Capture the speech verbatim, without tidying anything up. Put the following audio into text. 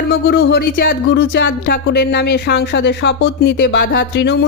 ধর্মগুরু হরিচাঁদ গুরুচাঁদ ঠাকুরের নামে সাংসদের শপথ নিতে বাধা তৃণমূল।